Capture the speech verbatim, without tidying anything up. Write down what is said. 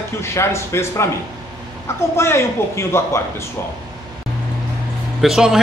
Que o Charles fez para mim. Acompanha aí um pouquinho do aquário, pessoal. Pessoal, não